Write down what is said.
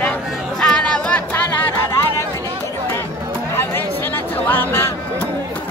Taala wa taala ra ra wele yiri mɛ. A wele sena te wa ma.